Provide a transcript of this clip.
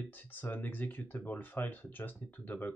It's an executable file, so just need to double